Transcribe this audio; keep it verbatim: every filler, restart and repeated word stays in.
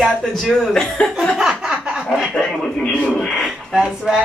Got the juice. I stay with the juice. That's right.